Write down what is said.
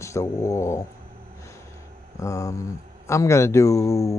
The wall. I'm going to do